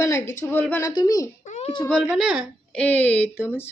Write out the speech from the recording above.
না, কিছু বলবা না তুমি? কিছু বলবা না? এই তুমি।